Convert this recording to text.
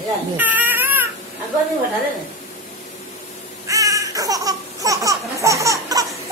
गोदी में बैठा ले।